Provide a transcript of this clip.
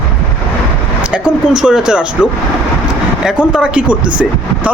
এখন কোন স্বৈরাচার আসলো? এখন তারা কি করতেছে? তাহলে?